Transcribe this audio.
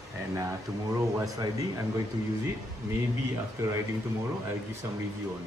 And tomorrow whilst riding, I'm going to use it. Maybe after riding tomorrow, I'll give some review on it.